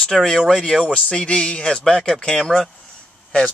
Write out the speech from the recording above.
Stereo radio with CD, has backup camera, has